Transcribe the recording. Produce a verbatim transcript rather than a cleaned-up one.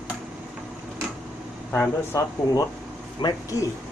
ตามด้วยซอสปรุงรสแม็กกี้